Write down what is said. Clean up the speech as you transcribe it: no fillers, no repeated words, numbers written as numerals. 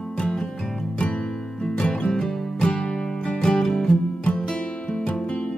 (no speech)